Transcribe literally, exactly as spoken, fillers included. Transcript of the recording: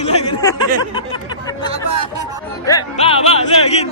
बाबा लगीन.